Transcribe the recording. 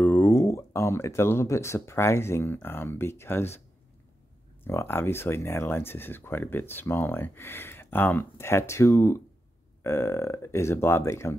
It's a little bit surprising because, well, obviously Natalensis is quite a bit smaller. Tattoo is a blob that comes